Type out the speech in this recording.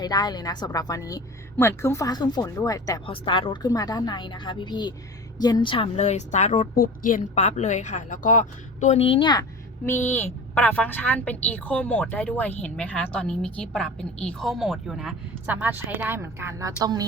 ได้เลยนะสำหรับวันนี้เหมือนครึ้มฟ้าครึ้มฝนด้วย แต่พอสตาร์ทรถขึ้นมาด้านในนะคะพี่ๆ เย็นฉ่ำเลยสตาร์ทรถปุ๊บเย็นปั๊บเลยค่ะ แล้วก็ตัวนี้เนี่ยมีปรับฟังก์ชันเป็น Eco Mode ได้ด้วยเห็นไหมคะ ตอนนี้มิกกี้ปรับเป็น Eco Mode อยู่นะ สามารถใช้ได้เหมือนกัน แล้วตรงนี้